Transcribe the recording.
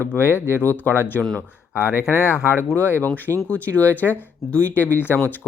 যে রোধ করার জন্য। আর এখানে হাড় গুঁড়ো এবং শিংকুচি রয়েছে 2 টেবিল চামচ।